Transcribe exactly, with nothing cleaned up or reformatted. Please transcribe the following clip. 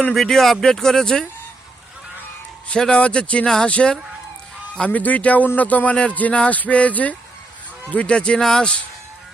Video update করেছি, সেটা হচ্ছে চীনা হাঁসের। আমি দুইটা উন্নত মানের চীনা হাঁস পেয়েছি। দুইটা চীনা হাঁস।